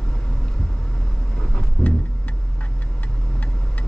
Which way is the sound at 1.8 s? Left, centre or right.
Centre.